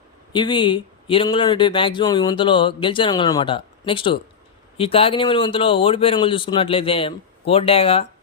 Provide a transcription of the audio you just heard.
ఇవి ఈ రంగులో అనేటివి మ్యాక్సిమం ఈ వంతులో గెలిచే రంగులు అనమాట. నెక్స్ట్ ఈ కాకినేమిలి వంతులో ఓడిపోయే రంగులు చూసుకున్నట్లయితే కోడ్డాగ,